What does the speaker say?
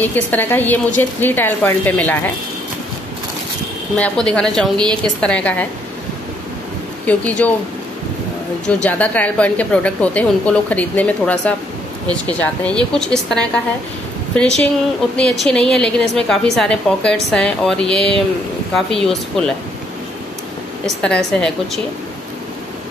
ये किस तरह का, ये मुझे 3 ट्रायल पॉइंट पे मिला है। मैं आपको दिखाना चाहूँगी ये किस तरह का है, क्योंकि जो ज़्यादा ट्रायल पॉइंट के प्रोडक्ट होते हैं उनको लोग ख़रीदने में थोड़ा सा हिचकिचाते हैं। ये कुछ इस तरह का है। फिनिशिंग उतनी अच्छी नहीं है, लेकिन इसमें काफ़ी सारे पॉकेट्स हैं और ये काफ़ी यूज़फुल है। इस तरह से है कुछ ये।